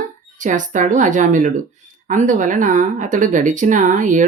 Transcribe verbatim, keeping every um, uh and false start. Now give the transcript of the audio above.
చేస్తాడు అజామిలుడు. అందువలన అతడు గడిచిన ఏడు.